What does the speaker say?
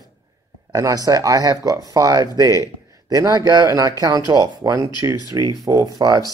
And I say I have got 5 there. Then I go and I count off 1, 2, 3, 4, 5,